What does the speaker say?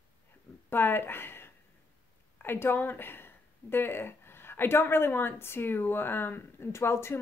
But I don't really want to dwell too